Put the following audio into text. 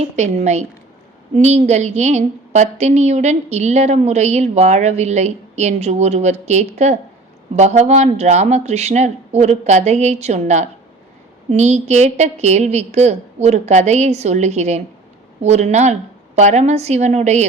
பெண்மை. நீங்கள் ஏன் பத்தினியுடன் இல்லற முறையில் வாழவில்லை என்று ஒருவர் கேட்க, பகவான் ராமகிருஷ்ணர் ஒரு கதையைச் சொன்னார். நீ கேட்ட கேள்விக்கு ஒரு கதையை சொல்லுகிறேன். ஒரு நாள் பரமசிவனுடைய